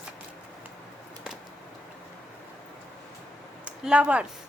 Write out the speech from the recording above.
Lovers.